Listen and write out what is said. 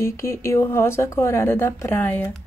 E o Rosa Corada da Praia.